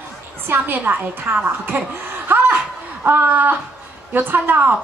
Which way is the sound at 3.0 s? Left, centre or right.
Right.